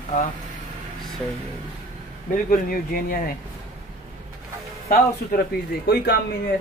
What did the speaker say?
हाँ सही है, बिल्कुल न्यू जेन्युइन है, साफ सुथरा पीस है, कोई काम नहीं है।